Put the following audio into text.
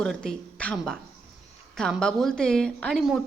ओरडते, थांबा थांबा बोलते आणि मोठ्या.